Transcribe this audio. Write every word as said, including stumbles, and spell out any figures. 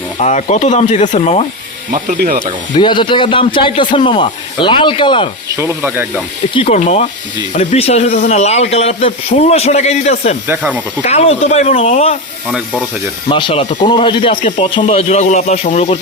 আর কত দাম চাইতেছেন মামা? মাত্র দুই হাজার টাকা। দুই হাজার টাকা দাম চাইতেছেন মামা, লাল কালার। ষোলোশো টাকা একদম। এ কি কর মামা? জি। মানে বিশ্বাস হইতেছে না, লাল কালার আপনি ষোলোশো টাকায় দিতেছেন। দেখার মতো খুব। কালো তো পাইবো না মামা। অনেক বড় সাইজের। মাশাআল্লাহ। তো কোনো ভাই যদি আজকে পছন্দ হয় জোড়াগুলো আপনার সংগ্রহ করতে।